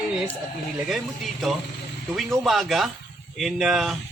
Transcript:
At inilagay mo dito tuwing umaga in